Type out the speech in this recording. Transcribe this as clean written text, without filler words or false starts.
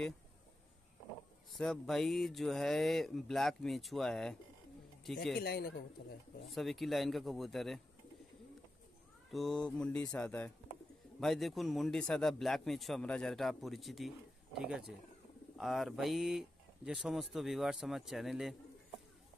सब भाई जो है ब्लैक मेछुआ है, ठीक है, लाइन कबूतर है। सब एक ही लाइन का कबूतर है। তো মুন্ডি সাদা है ভাই। দেখুন, মুন্ডি সাদা ব্ল্যাক মেছুয়া আমরা যেটা পরিচিতি, ঠিক আছে। আর ভাই, যে সমস্ত ভিউয়ার্স আমার চ্যানেলে।